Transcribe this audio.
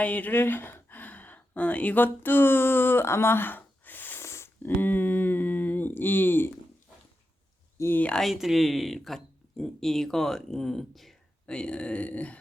아이를 이것도 아마 이 아이들 이거.